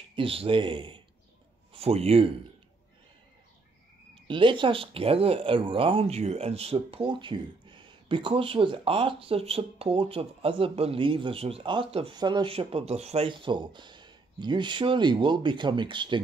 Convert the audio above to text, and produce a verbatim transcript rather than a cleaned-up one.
Is there for you. Let us gather around you and support you, because without the support of other believers, without the fellowship of the faithful, you surely will become extinct.